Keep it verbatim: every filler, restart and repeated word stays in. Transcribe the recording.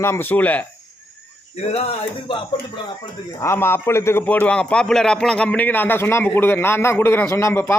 சுண்ணாம்பு சூளை. இதுதான் இதுக்கு அப்பளத்துக்கு போடுவாங்க, அப்பளத்துக்கு. ஆமாம், அப்பளத்துக்கு போடுவாங்க. பாப்புலர் அப்பளம் கம்பெனிக்கு நான் தான் சுண்ணாம்பு கொடுக்குறேன். நான் தான் கொடுக்குறேன் சுண்ணாம்பு.